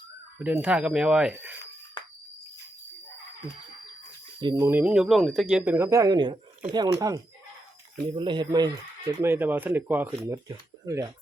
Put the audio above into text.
ไปเดินทางกับแม่อ้อย ดินหม่องนี้มันยุบลงนี่ ตะกี้เป็นกำแพงอยู่เนี่ย กำแพงมันพัง อันนี้เพิ่นเลยเฮ็ดใหม่ เฮ็ดใหม่ แต่ว่าทันได้ก่อขึ้นหมดอยู่ นั่นแหละ